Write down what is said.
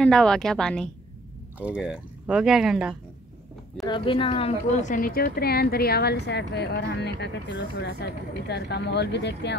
ठंडा हुआ क्या पानी? हो गया। हो गया ठंडा। तो अभी ना हम पुल से नीचे उतरे हैं दरिया वाले साइड पे, और हमने कहा कि चलो थोड़ा सा इधर का माहौल भी देखते हैं।